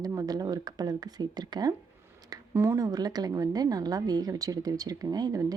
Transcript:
முதல்ல ஒரு கப் அளவுக்கு சேர்த்துருக்கேன். 3 உருளைக்கிழங்கு வந்து நல்லா வேக வச்சு எடுத்து வச்சுருக்கேங்க. இதை வந்து